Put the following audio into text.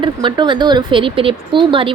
மட்டும் வந்து ஒரு பெரிய பெரிய பூ மாதிரி.